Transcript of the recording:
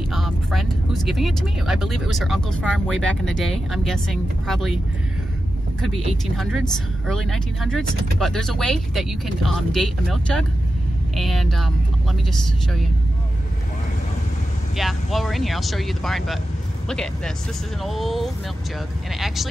Friend who's giving it to me. I believe it was her uncle's farm way back in the day. I'm guessing probably could be 1800s, early 1900s. But there's a way that you can date a milk jug. And let me just show you. Yeah, while we're in here, I'll show you the barn, but look at this. This is an old milk jug, and it actually